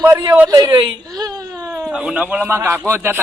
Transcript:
મરી એવો થઈ રહ્યો ઈ. આવું ન બોલો, મારા કાકો જતા.